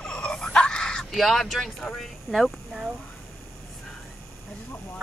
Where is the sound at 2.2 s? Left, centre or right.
Centre.